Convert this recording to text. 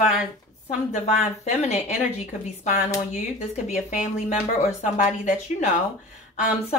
Some divine feminine energy could be spying on you. This could be a family member or somebody that you know. Some